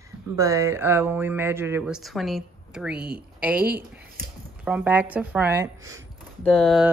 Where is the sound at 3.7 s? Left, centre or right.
Right.